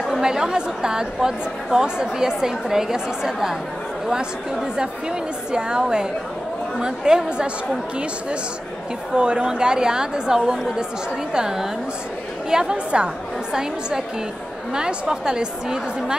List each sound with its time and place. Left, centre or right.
0.0 s a woman's voice: centre
9.1 s a woman's voice: centre